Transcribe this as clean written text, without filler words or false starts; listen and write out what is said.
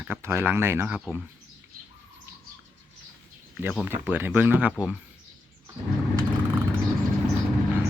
กับถอยหลังได้เนาะครับผม เดี๋ยวผมจะเปิดให้เบิ้งเนาะครับผม